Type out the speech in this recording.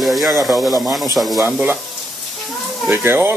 Ahí agarrado de la mano, saludándola. De que hola.